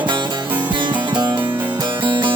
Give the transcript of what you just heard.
(no speech)